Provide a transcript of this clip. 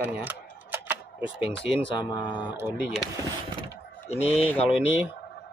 Ya. Terus bensin sama oli ya. Ini kalau ini.